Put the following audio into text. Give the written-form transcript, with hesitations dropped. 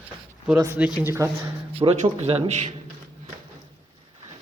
Burası da ikinci kat. Bura çok güzelmiş.